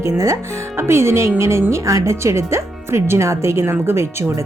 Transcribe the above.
അപ്പോൾ ഇതിനെ ഇങ്ങനെ ഇനി അടച്ചെടുത്ത് ഫ്രിഡ്ജിനകത്തേക്ക് നമുക്ക് വെച്ച് കൊടുക്കാം.